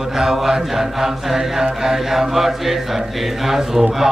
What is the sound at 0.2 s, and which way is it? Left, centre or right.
Mantra, centre.